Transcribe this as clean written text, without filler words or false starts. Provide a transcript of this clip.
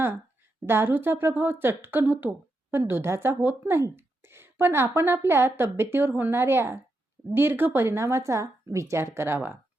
दारूचा प्रभाव चटकन होतो, पण दुधाचा होत नाही. पण आपण आपल्या तब्येतीवर होणाऱ्या दीर्घ परिणामाचा विचार करावा.